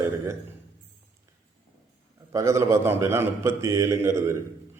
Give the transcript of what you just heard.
இருக்குது. பக்கத்தில் பார்த்தோம் அப்படின்னா 37ங்கிறது இருக்குது.